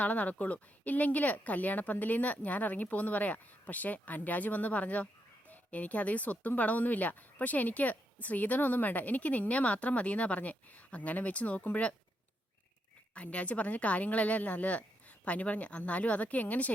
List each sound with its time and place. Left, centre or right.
0.0 s speech: left
13.1 s speech: centre